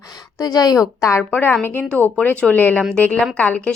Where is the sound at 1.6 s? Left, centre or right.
Left.